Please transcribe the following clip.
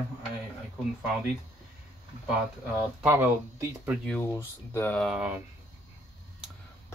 I couldn't find it, but Pavel did produce the